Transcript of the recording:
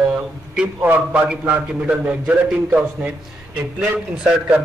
Tip और बाकी plant के मिडल में एक जेलेटिन का उसने एक प्लेट इंसर्ट कर।